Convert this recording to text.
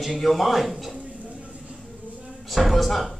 Your mind. Simple as that.